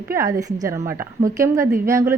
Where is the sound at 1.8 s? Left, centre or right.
Centre.